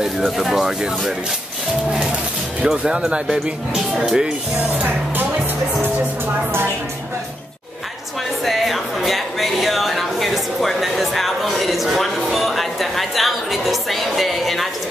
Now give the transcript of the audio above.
Ladies at the bar getting ready. It goes down tonight, baby. Peace. I just want to say I'm from Yak Radio and I'm here to support Mecca's album. It is wonderful. I downloaded it the same day and I just